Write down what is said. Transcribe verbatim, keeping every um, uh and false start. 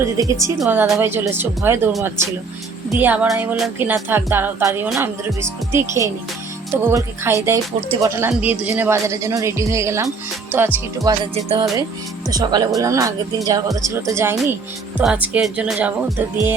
দেখেছি তোমার দাদাভাই চলে এসেছে, ভয়ে দৌড় মারছিল। দিয়ে আবার আমি বললাম কি না থাক, দাঁড়াও, দাঁড়িয়েও না, আমি দুটো বিস্কুট দিয়ে খেয়ে নিই। তো গোগলকে খাইয়ে দাইয়ে পড়তে পাঠালাম, দিয়ে দুজনে বাজারের জন্য রেডি হয়ে গেলাম। তো আজকে একটু বাজার যেতে হবে। তো সকালে বললাম না আগের দিন যাওয়ার কথা ছিল, তো যাইনি, তো আজকের জন্য যাব। তো দিয়ে।